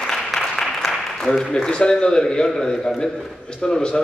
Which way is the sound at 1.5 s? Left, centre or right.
Centre.